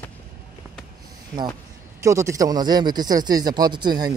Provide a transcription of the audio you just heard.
なあ、今日取ってきたものは全部エクストラステージのパート2に入るん。